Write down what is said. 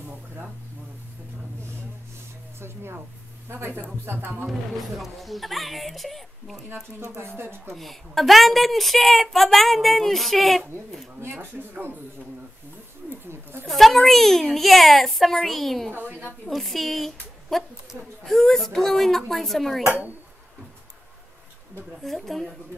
Mokra, może chusteczka mokra. Coś miał. Dawaj tego psa tam, albo pójdź do domu. Bo inaczej nie To będzie. Chusteczka mokra. Abandon ship! Abandon ship! Nie wiem, ale Nie krzycz. Skąd wziął napij? No co mnie tu nie pasuje? Submarine! Yeah, submarine. Całej napij. We'll see what. Who is blowing up my submarine? Dobra. Is it them?